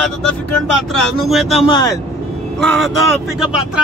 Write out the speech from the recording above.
Tá ficando pra trás, não aguenta mais. Não, fica pra trás.